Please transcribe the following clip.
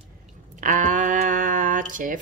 Aa, cɛ.